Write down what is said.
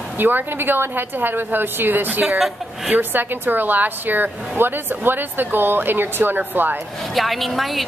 You aren't going to be going head-to-head with Hoshu this year. You were second to her last year. What is the goal in your 200 fly? Yeah, I mean, my